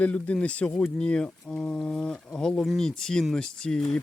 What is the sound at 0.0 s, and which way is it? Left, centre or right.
Speech, left.